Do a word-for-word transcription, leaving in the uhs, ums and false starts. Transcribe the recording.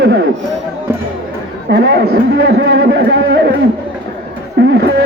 আমার সিডিও সভাপতি এই।